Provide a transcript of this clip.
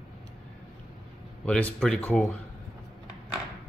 But it's pretty cool.